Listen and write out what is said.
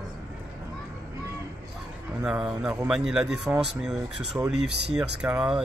On a remanié la défense, mais que ce soit Olive, Sir, Scara